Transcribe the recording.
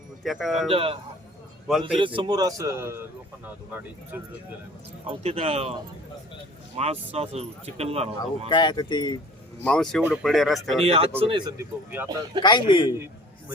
ते आता बोलता येत नाही. समोर असं लोकांना तो गाडी चिरडत गेलाय. अहो, ते तर मांस असं चिखल झाला होता मांस. अहो, काय आता ते मांस एवढं पडे रस्त्यावर. आणि आजचं नाही संदीप भाऊ, हे आता काही नाही.